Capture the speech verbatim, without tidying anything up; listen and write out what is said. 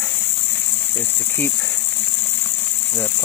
Is to keep the